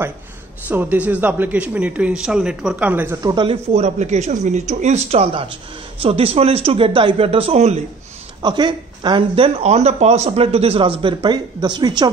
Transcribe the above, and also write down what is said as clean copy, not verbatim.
Pi. So this is the application we need to install, Network Analyzer. Totally 4 applications we need to install that. So this one is to get the IP address only. Okay, and then on the power supply to this Raspberry Pi, the switch off.